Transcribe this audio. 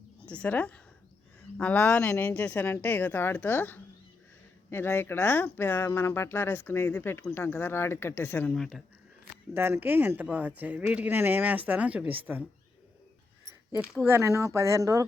చూసారా? అలా నేనేం చేశానంటే ఇక తాడుతో ఇలా ఇక్కడ మనం బట్టలు ఆరేసుకునే ఇది పెట్టుకుంటాం కదా, రాడికి కట్టేశాను అనమాట. దానికి ఎంత బాగా వచ్చాయి. వీటికి నేను ఏం వేస్తానో చూపిస్తాను. ఎక్కువగా నేను 15 రోజులు.